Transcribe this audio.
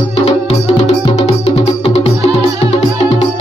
(no speech)